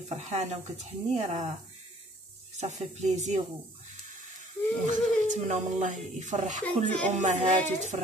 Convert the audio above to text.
فرحانة وكتحني، راه ça fait plaisir. ونتمنى من الله يفرح كل الأمهات ويتفرح.